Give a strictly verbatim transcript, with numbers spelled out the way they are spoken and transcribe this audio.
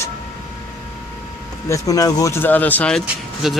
Let me now go to the other side. The